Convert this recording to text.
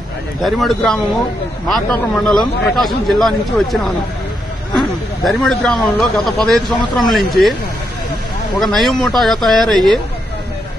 దరిమడు గ్రామము, మార్కాపురం మండలం, ప్రకాశం జిల్లా నుంచి వచ్చినాను. దరిమడు గ్రామంలో గత 15 సంవత్సరం నుంచి ఒక నయం ముఠాగా తయారయ్యి.